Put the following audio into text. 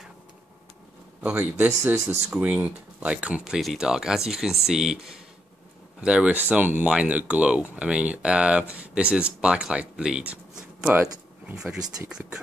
Okay, this is the screen like completely dark. As you can see, there is some minor glow. I mean, this is backlight bleed. But if I just take the